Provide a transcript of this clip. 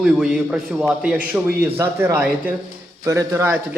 Її працювати, якщо ви її затираєте, перетираєте.